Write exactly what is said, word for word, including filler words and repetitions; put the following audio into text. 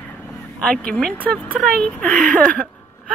Argumentative today.